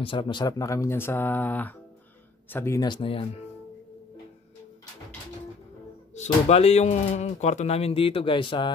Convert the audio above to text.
Sarap na sarap na kami niyan sa sardinas na yan. So bali yung kwarto namin dito guys,